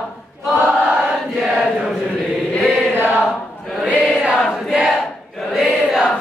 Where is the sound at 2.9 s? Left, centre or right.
Right.